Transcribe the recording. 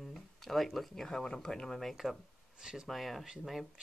I like looking at her when I'm putting on my makeup. She's my